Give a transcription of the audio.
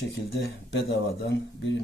Şekilde bedavadan bir